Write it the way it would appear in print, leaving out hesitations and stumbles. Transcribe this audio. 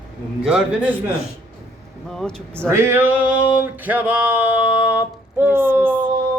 Gördünüz mü? Aa, çok güzel. Real kebap. Mis mis.